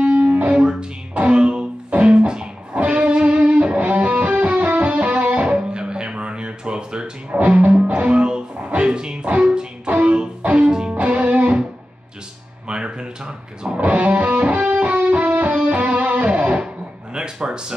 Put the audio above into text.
14, 12, 15, 15. We have a hammer on here, 12, 13, 12, 15, 14, 12, 15, 12. Just minor pentatonic is all. The next part's